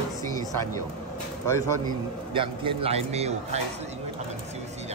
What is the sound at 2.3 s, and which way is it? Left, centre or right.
A man's voice, centre.